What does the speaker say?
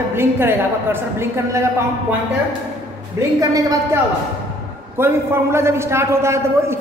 Blink करेगा, आपका cursor blink करने लगेगा, पॉइंटर ब्लिंक करने के बाद क्या होगा, कोई भी फार्मूला जब स्टार्ट होता है तो वो।